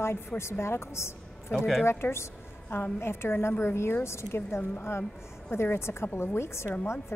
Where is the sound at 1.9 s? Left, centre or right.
Left.